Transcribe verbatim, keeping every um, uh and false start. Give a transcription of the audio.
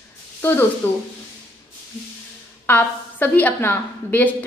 तो दोस्तों, आप सभी अपना बेस्ट।